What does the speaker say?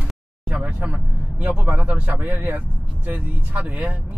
下边前面，你要不办，他到下边也这一掐队，你。